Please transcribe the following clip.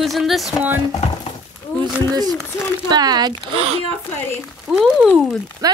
Who's in this one? Who's in this bag? Ooh,